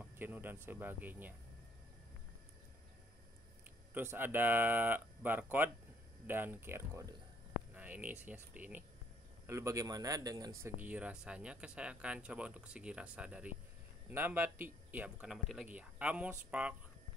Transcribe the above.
Jenuh dan sebagainya. Terus ada barcode dan QR code. Nah, ini isinya seperti ini. Lalu bagaimana dengan segi rasanya? Saya akan coba untuk segi rasa dari Nabati, ya bukan Nabati lagi ya, Amo Spark.